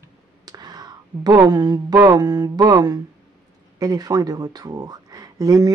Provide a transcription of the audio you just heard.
Bom, bom, bom. Éléphant est de retour. Les murs.